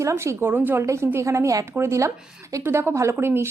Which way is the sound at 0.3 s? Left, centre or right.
Right.